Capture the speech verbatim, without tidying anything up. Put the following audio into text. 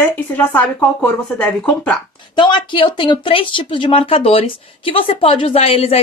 E você já sabe qual cor você deve comprar. Então aqui eu tenho três tipos de marcadores que você pode usar eles aí.